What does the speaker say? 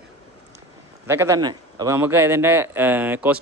ഇതൊക്കെ തന്നെ. അപ്പോൾ നമുക്ക് ഇതിന്റെ കോസ്റ്റ്.